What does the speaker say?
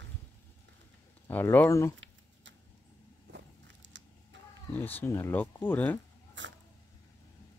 Al horno. Es una locura, ¿eh?